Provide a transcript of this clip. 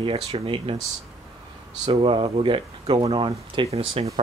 Extra maintenance. So we'll get going on taking this thing apart.